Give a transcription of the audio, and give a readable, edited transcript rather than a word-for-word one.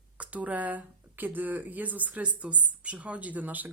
Które kiedy Jezus Chrystus przychodzi do naszego